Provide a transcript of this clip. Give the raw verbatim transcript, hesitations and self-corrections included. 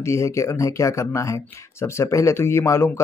है कि उन्हें क्या करना है। सबसे पहले तो ये मालूम।